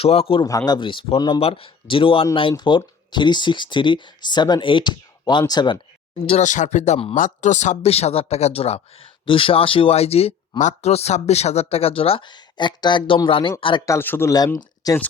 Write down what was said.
সোয়াকুর ভাঙ্গা bridge. Phone number 01943637817। এক জোড়া সার্ফির দাম মাত্র 26,000 টাকা জোড়া। 280 YG মাত্র 26,000 টাকা জোড়া। একটা একদম রানিং, আরেকটা শুধু ল্যাম্প চেঞ্জ।